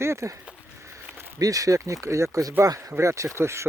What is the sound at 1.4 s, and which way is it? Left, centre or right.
Speech, right.